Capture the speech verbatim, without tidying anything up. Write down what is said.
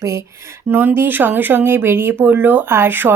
নন্দী সঙ্গে সঙ্গে বেরিয়ে পড়লো আর।